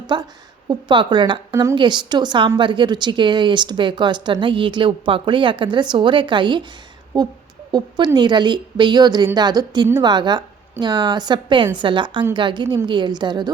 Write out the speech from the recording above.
ಸ್ವಲ್ಪ ಉಪ್ಪು ಹಾಕೊಳ್ಳೋಣ. ನಮಗೆ ಎಷ್ಟು ಸಾಂಬಾರಿಗೆ ರುಚಿಗೆ ಎಷ್ಟು ಬೇಕೋ ಅಷ್ಟನ್ನು ಈಗಲೇ ಉಪ್ಪು ಹಾಕ್ಕೊಳ್ಳಿ. ಯಾಕಂದರೆ ಸೋರೆಕಾಯಿ ಉಪ್ಪಿನ ನೀರಲ್ಲಿ ಬೇಯೋದ್ರಿಂದ ಅದು ತಿನ್ನುವಾಗ ಸಪ್ಪೆ ಅನಿಸಲ್ಲ. ಹಂಗಾಗಿ ನಿಮಗೆ ಹೇಳ್ತಾ ಇರೋದು.